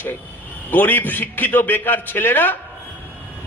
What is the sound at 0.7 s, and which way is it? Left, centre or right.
A man's voice, left.